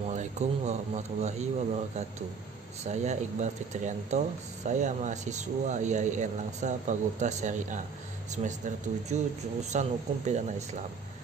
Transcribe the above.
Assalamualaikum warahmatullahi wabarakatuh. Saya Iqbal Fitrianto, saya mahasiswa IAIN Langsa Fakultas Syariah, semester 7, jurusan Hukum Pidana Islam.